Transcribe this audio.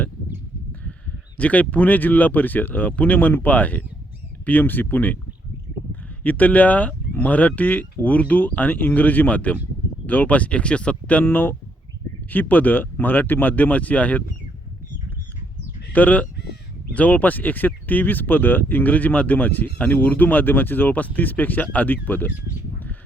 जे काही पुणे जिल्हा परिषद, पुणे मनपा आहे, PMC Pune, इथल्या मराठी, उर्दू आणि इंग्रजी माध्यम जवळपास 197 ही पदं मराठी माध्यमाची आहेत, तर जवळपास 123 पदं इंग्रजी माध्यमाची आणि उर्दू माध्यमाची जवळपास 30पेक्षा अधिक पदं.